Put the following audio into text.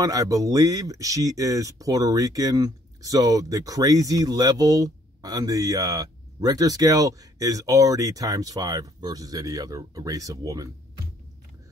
I believe she is Puerto Rican. So the crazy level on the Richter scale is already times 5 versus any other race of woman.